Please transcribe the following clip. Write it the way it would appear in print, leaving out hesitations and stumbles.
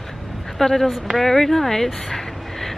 But it was very nice.